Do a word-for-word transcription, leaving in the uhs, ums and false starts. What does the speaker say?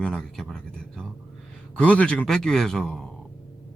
유연하게 개발하게 돼서 그것을 지금 뺏기 위해서.